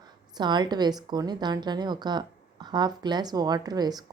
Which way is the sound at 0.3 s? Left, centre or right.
Centre.